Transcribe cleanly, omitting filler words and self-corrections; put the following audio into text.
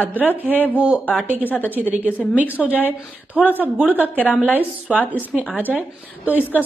अदरक है वो आटे के साथ अच्छी तरीके से मिक्स हो जाए, थोड़ा सा गुड़ का कैरामलाइज स्वाद इसमें आ जाए, तो इसका